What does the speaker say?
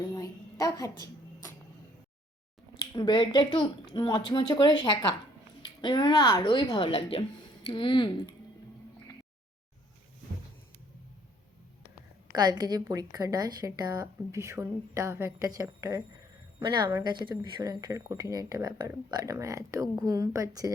হয়, তাও খাচ্ছি। ব্রেডটা একটু মচমচে করে সেকা, ওই জন্য না আরোই ভালো লাগছে। কালকে যে পরীক্ষাটা সেটা ভীষণ টাফ একটা চ্যাপ্টার, মানে আমার কাছে তো ভীষণ একটা কঠিন একটা ব্যাপার, বাট আমার এত ঘুম পাচ্ছে।